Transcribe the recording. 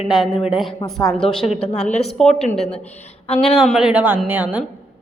ഉണ്ടായിരുന്നു ഇവിടെ മസാല ദോശ കിട്ടുന്ന നല്ലൊരു സ്പോട്ട് ഉണ്ടെന്ന്. അങ്ങനെ നമ്മളിവിടെ വന്നതാണ്.